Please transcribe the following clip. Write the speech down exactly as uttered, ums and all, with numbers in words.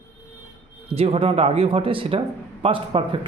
যে ঘটনাটা আগে ঘটে সেটা পাস্ট পারফেক্ট।